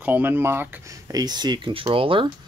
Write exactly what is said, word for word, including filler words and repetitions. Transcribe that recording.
Coleman Mach A C controller.